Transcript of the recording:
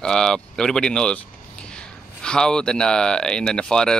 Everybody knows how in the forest.